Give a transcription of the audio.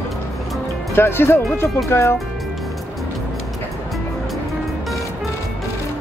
자, 시선 오른쪽 볼까요?